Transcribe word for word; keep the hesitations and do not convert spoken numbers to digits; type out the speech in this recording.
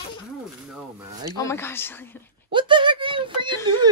I don't know, man. I Oh my gosh. What the heck are you freaking doing?